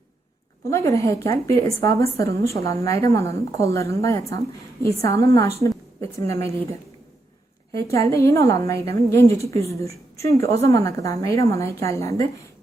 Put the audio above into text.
Buna göre heykel bir esvaba sarılmış olan Meryem Ana'nın kollarında yatan İsa'nın naaşını betimlemeliydi. Heykelde yeni olan Meryem'in gencecik yüzüdür. Çünkü o zamana kadar Meryem Ana heykellerde